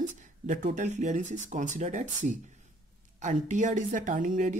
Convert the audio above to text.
The total clearance is considered at C, and TR is the turning radius.